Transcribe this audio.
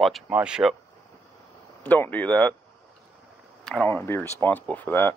Watching my show. Don't do that. I don't want to be responsible for that.